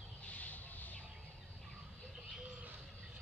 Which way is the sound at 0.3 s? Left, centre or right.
Left.